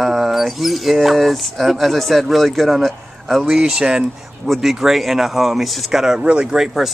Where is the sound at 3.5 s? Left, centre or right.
Centre.